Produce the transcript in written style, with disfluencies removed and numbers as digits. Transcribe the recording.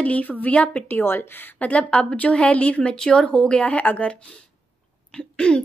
Leaf via petiole, मतलब अब जो है लीफ मैच्योर हो गया है अगर।